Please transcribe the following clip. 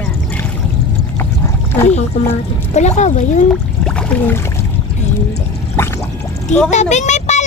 Wala pang kumain. Palaka ba yun? Ay, hindi. Tita Bing, may